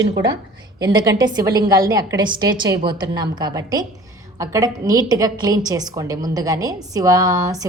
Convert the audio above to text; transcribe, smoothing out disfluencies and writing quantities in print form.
కూడా, ఎందుకంటే శివలింగాల్ని అక్కడే స్టే చేయబోతున్నాం కాబట్టి అక్కడ నీట్గా క్లీన్ చేసుకోండి ముందుగానే. శివ.